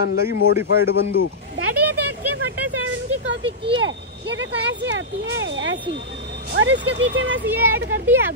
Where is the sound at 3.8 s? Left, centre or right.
Right.